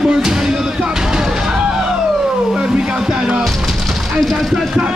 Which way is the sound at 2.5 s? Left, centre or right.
Right.